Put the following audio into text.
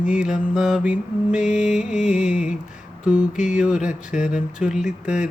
കുഞ്ഞിളം നാവിന്മേൽ തൂകിയൊരക്ഷരം.